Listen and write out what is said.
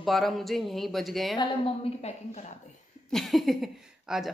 12 मुझे यहीं बज गए हैं। पहले मम्मी की पैकिंग करा दे। आजा।